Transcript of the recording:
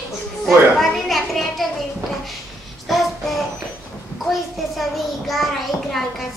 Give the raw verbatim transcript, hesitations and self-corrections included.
Koja? Gospodine predsjedniče, što ste, koji ste se vi igara igrali kad